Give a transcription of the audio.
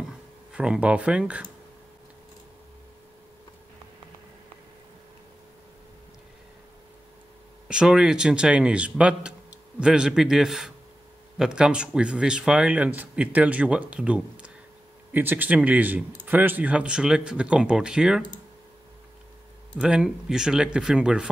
From Baofeng. Sorry, it's in Chinese, but there's a PDF that comes with this file and it tells you what to do. It's extremely easy. First, you have to select the COM port here. Then you select the firmware